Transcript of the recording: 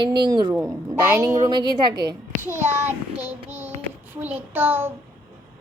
Dining room. Dining রুমে কি থাকে? চেয়ার, টেবিল, ফুলের টব।